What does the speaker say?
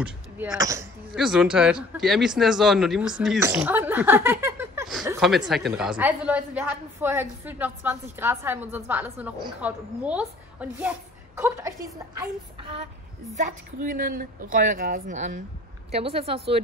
Wir diese Gesundheit. Die Emmy ist in der Sonne und die muss niesen. Oh nein. Komm, jetzt zeig den Rasen. Also Leute, wir hatten vorher gefühlt noch 20 Grashalme und sonst war alles nur noch Unkraut und Moos. Und jetzt guckt euch diesen 1A sattgrünen Rollrasen an. Der muss jetzt noch so